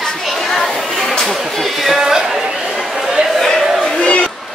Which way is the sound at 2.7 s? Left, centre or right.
Centre.